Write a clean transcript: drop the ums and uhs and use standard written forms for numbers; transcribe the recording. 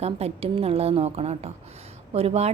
പറ്റും എന്നുള്ളത് നോക്കണം കേട്ടോ. ഒരുപാട്.